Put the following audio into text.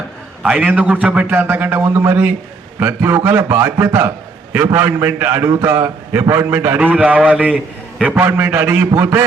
ఆయన ఎందుకు కూర్చోబెట్టలే అంతకంటే ముందు? మరి ప్రతి ఒక్కరి బాధ్యత. అపాయింట్మెంట్ అడుగుతా, అపాయింట్మెంట్ అడిగి రావాలి. అపాయింట్మెంట్ అడిగిపోతే.